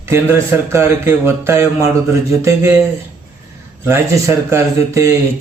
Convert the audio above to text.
ಕೇಂದ್ರ ಸರ್ಕಾರಕ್ಕೆ ಒತ್ತಾಯ ಮಾಡೋದ್ರ ಜೊತೆಗೆ ರಾಜ್ಯ ಸರ್ಕಾರ ಜೊತೆ.